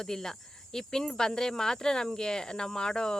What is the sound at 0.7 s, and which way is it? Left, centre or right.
Cricket, centre.